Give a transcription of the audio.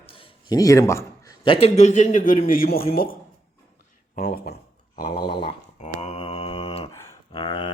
Yeni yerim bak. Zaten gözlerin de görünmüyor yumuk yumuk. Bana bak bana. Allah Allah Allah.